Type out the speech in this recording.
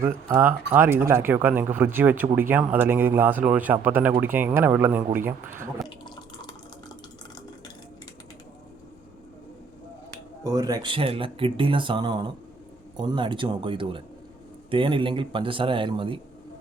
ആ രീതിയിലാക്കി വെക്കാം. നിങ്ങൾക്ക് ഫ്രിഡ്ജിൽ വെച്ച് കുടിക്കാം, അതല്ലെങ്കിൽ ഗ്ലാസ്സിൽ ഒഴിച്ച് അപ്പം തന്നെ കുടിക്കാം. എങ്ങനെ വെള്ളം നിങ്ങൾക്ക് കുടിക്കാം. ഒരു രക്ഷയില്ല, കിടിലൻ സാധനമാണ്. ഒന്ന് അടിച്ചു നോക്കുക ഇതുപോലെ. തേനില്ലെങ്കിൽ പഞ്ചസാര ആയാലും മതി.